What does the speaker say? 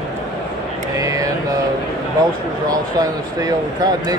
And bolsters are all stainless steel. We tried